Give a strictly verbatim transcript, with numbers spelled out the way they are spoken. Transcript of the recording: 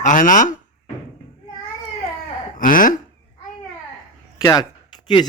আহে না? হ্যাঁ, কে কি?